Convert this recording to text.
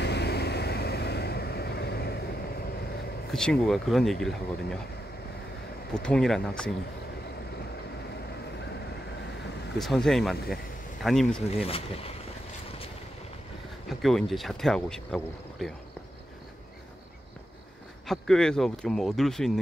그 친구가 그런 얘기를 하거든요. 보통이란 학생이 그 선생님한테, 담임 선생님한테 학교 이제 자퇴하고 싶다고 그래요. 학교에서 좀 얻을 수 있는